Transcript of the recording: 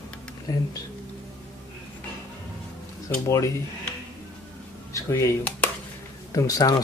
Friend, so body यसको यही हो, एकदम सानो।